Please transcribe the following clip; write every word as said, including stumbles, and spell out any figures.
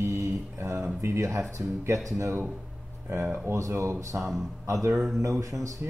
Uh, we will have to get to know uh, also some other notions here.